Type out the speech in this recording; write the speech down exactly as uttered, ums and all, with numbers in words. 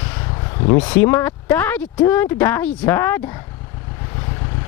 E se matar de tanto dar risada.